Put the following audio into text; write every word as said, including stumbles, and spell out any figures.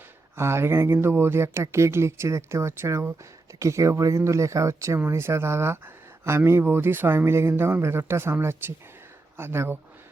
আর এখানে কিন্তু বৌদি একটা কেক লিখছে, দেখতে পাচ্ছ। কেকের ওপরে কিন্তু লেখা হচ্ছে মনীষা দাদা, আমি, বৌদি সবাই মিলে কিন্তু এখন ভেতরটা সামলাচ্ছি। আর দেখো।